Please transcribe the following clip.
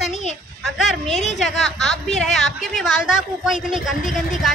नहीं है। अगर मेरी जगह आप भी रहे, आपके भी वालदा को कोई इतनी गंदी गंदी।